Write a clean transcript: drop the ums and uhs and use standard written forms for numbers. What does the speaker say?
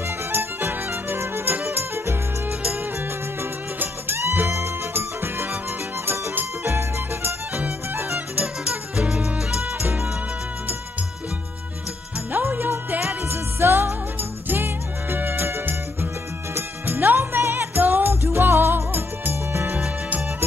I know your daddy's a sultan, no man known to all.